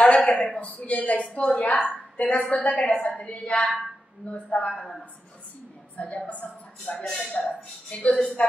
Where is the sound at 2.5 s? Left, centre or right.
Left.